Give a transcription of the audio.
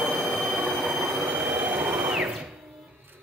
(no speech)